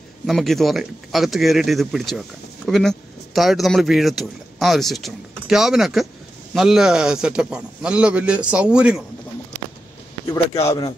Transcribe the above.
നമുക്കിത് അകത്ത് കയറിയിട്ട് ഇത് പിടിച്ച് വെക്കാം. അപ്പോൾ പിന്നെ താഴോട്ട് നമ്മൾ വീഴത്തുമില്ല. ആ ഒരു സിസ്റ്റമുണ്ട്. ക്യാബിനൊക്കെ നല്ല സെറ്റപ്പാണ്, നല്ല വലിയ സൗകര്യങ്ങളുണ്ട് നമുക്ക് ഇവിടെ ക്യാബിനകത്ത്.